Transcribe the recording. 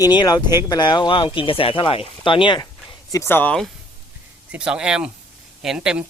ทีนี้เรา test ไปแล้วว่ากินกระแสเท่าไหร่ ตอนเนี้ย12 12 แอมป์เห็นเต็ม